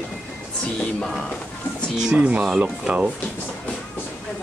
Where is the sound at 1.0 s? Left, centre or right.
Centre.